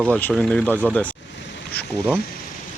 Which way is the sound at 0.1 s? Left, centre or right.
Centre.